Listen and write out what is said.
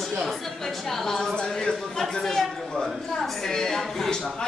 Nu înțeles, nu înțeles întrebarea. Grișa, hai.